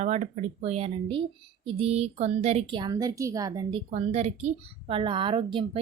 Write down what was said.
అలవాటు పడిపోయారండి. ఇది కొందరికి, అందరికీ కాదండి, కొందరికి వాళ్ళ ఆరోగ్యంపై.